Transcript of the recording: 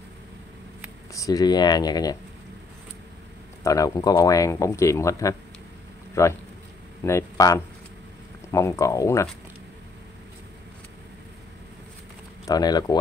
Syria nha cả nhà. Tờ nào cũng có bảo an bóng chìm hết ha. Rồi Nepal, Mông Cổ nè. Tờ này là của